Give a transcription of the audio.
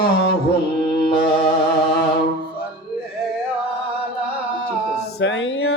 আল্লাহুম্মা।